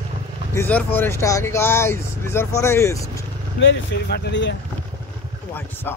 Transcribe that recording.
Reserve forest आ गई guys, reserve forest. मेरी फिर फट रही है। भाई साहब।